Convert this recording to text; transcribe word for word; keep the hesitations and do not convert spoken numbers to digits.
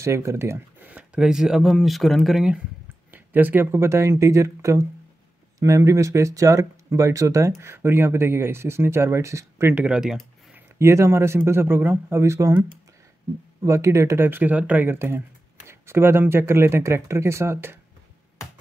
Save कर दिया। तो गाइस अब हम इसको रन करेंगे। जैसे कि आपको पता है इंटीजर का मेमोरी में स्पेस चार बाइट्स होता है और यहाँ पे देखिए गाइस इसने चार बाइट्स प्रिंट करा दिया। ये था हमारा सिंपल सा प्रोग्राम। अब इसको हम बाकी डेटा टाइप्स के साथ ट्राई करते हैं। उसके बाद हम चेक कर लेते हैं करैक्टर के साथ।